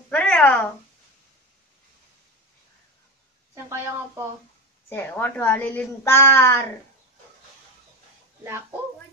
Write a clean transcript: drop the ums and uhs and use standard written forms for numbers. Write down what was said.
Ber yo. Sing kaya ngopo? Sik waduh halilintar. Lah aku.